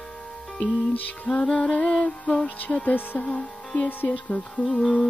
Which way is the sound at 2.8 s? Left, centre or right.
Left.